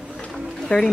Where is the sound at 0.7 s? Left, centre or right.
Left.